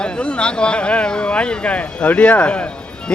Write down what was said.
நாங்கள் வாங்கியிருக்காங்க. அப்படியா?